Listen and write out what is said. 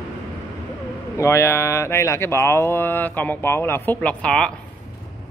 Rồi đây là cái bộ, còn một bộ là Phúc Lộc Thọ.